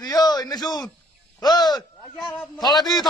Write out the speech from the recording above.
Yo, inni sun. Oi. Toledi.